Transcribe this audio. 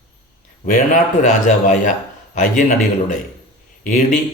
വേണാട്ടു രാജാവായ അയ്യനടികളുടെ AD.